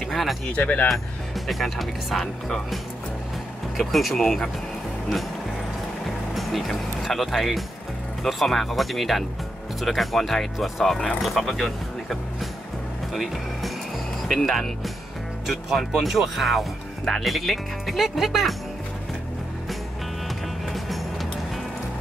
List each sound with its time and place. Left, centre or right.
0.0 s music: centre
0.5 s speech: left
0.8 s speech: centre
6.3 s speech: centre
20.7 s music: centre